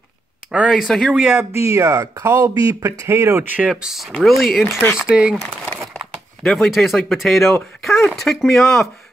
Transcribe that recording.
All right, so here we have the Calbee potato chips. Really interesting. Definitely tastes like potato. Kind of ticked me off.